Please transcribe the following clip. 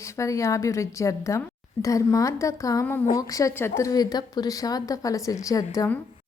ఐశ్వర్యాభివృద్ధ్యర్థం ధర్మార్థ కామ మోక్ష చతుర్విధ పురుషార్థ ఫల సిద్ధ్యర్థం.